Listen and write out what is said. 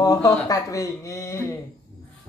Oh, kat wingi.